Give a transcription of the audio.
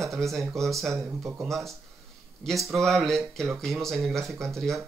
Tal vez en Ecuador sea de un poco más. Y es probable que lo que vimos en el gráfico anterior.